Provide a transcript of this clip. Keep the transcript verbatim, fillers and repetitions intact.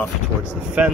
Off towards the fence.